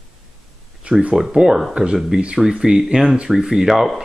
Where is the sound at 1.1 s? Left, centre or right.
Centre.